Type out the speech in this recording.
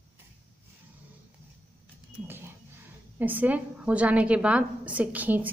ऐसे हो जाने के बाद इसे खींच।